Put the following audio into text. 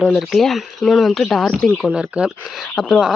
ஒன்று இருக்கு இல்லையா, இன்னொன்று வந்துட்டு டார்க் பிங்க் ஒன்று இருக்குது. அப்புறம்.